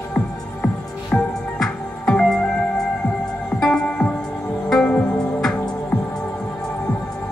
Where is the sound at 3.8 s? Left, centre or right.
Centre.